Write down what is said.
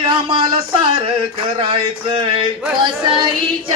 आम्हाला सार करायचंय. वसईच्या.